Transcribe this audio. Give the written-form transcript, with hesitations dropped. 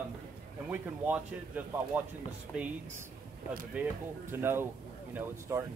And we can watch it just by watching the speeds of the vehicle to know, you know, it's starting.